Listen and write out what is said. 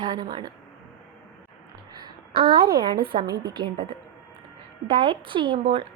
പ്രധാനമാണ്. ആരെയാണ് സമീപിക്കേണ്ടത്? ഡയറ്റ് ചെയ്യുമ്പോൾ.